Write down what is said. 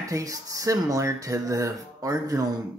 Tastes similar to the original.